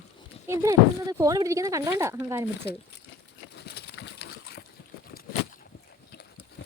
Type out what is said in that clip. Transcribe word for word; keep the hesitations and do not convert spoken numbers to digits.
എന്തിനാ എത്തുന്നത്? ഫോൺ ഇവിടെ ഇരിക്കുന്നത് കണ്ടോണ്ടാ അഹങ്കാരം പിടിച്ചത്.